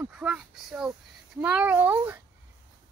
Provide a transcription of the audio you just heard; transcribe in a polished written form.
Crop. So tomorrow.